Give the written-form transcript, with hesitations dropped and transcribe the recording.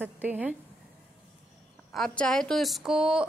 सकते हैं। आप चाहे तो इसको।